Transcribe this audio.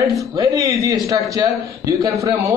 It's very easy structure. You can frame.